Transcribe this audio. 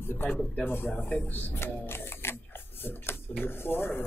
The type of demographics that to look for.